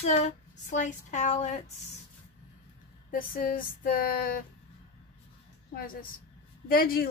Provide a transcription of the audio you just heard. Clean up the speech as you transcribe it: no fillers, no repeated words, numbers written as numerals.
Slice palettes. This is the, what is this? Veggie.